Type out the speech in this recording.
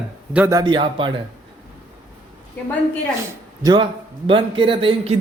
જો દાદી આ પાડે. કે બંધ કર્યા મેં. જો બંધ કર્યા તો એમ કીધું.